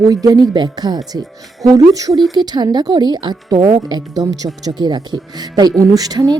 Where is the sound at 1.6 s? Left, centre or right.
Right.